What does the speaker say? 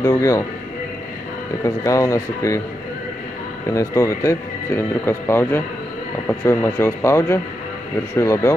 Daugiau. Tai kas gaunasi, kai jinai stovi taip, cilindriukas spaudžia, apačioj mažiau spaudžia, viršuj labiau.